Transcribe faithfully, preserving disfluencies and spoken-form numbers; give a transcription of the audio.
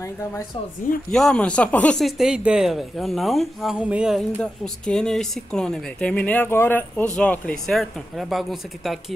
Ainda mais sozinho. E ó, mano, só pra vocês terem ideia, velho. Eu não arrumei ainda os Kenner e Cyclone, velho. Terminei agora os Oakley, certo? Olha a bagunça que tá aqui.